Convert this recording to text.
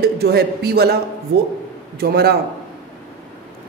जो है पी वाला, वो जो हमारा।